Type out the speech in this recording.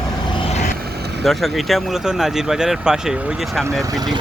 দর্শক, এটা মূলত নাজির বাজারের পাশে ওই যে সামনে বিল্ডিং।